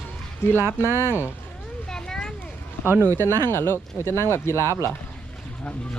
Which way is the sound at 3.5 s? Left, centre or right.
Left.